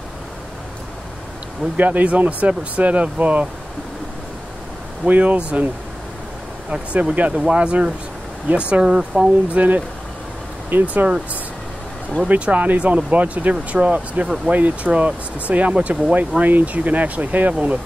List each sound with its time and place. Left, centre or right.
1.8 s speech: right
5.0 s speech: right
6.7 s speech: right; by 9.3 s centre
9.5 s speech: right
12.3 s speech: right
14.2 s speech: centre
14.5 s speech: right